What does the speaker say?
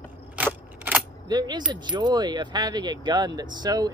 There is a joy of having a gun that's so